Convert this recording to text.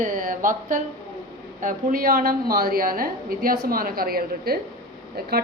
வத்தல் புளியானம் மாதிரியான வித்தியாசமான கறிகள் இருக்குது.